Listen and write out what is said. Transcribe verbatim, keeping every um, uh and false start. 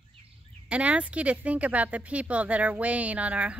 And ask you to think about the people that are weighing on our